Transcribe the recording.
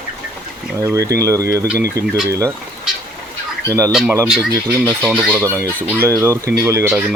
வெயிட்டிங்கில் இருக்குது. எதுக்கு நிற்குன்னு தெரியல. ஏன் நல்லா மழை பெஞ்சிட்டு இருக்கு. இந்த சவுண்டு போட தொடங்கிடுச்சு. உள்ளே ஏதோ ஒரு கிண்ணி கோழி கிடக்குன்னு.